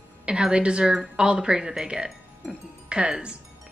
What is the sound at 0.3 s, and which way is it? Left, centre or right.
A woman's voice, right.